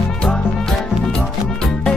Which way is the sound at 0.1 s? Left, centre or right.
Centre.